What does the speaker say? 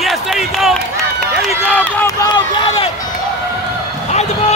Yes, there you go. There you go. Go, go, grab it. Hide the ball.